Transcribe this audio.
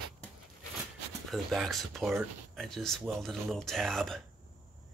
For the back support, I just welded a little tab.